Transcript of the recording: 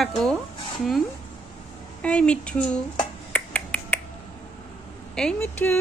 থাকো। এই মিঠু, এই মিঠু।